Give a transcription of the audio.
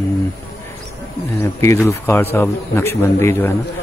पीर ज़ुल्फ़िकार साहब नक्शबंदी जो है ना।